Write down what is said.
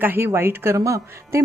काही वाईट कर्म ते.